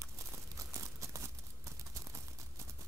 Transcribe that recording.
(no speech)